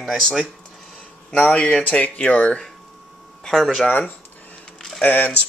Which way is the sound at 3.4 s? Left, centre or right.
Centre.